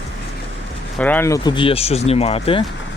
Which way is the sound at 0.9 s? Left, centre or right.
Centre.